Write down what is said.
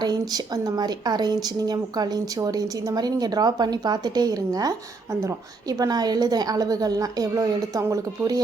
Inch அந்த மாதிரி, அரை இன்ச், நீங்கள் 3/4 இன்ச், 1 இன்ச் இந்த மாதிரி நீங்கள் ட்ரா பண்ணி பார்த்துட்டே இருங்க, வந்துடும். இப்போ நான் எழுதுறேன் அளவுகள்லாம் எவ்வளோ எடுத்தோம் உங்களுக்கு புரிய.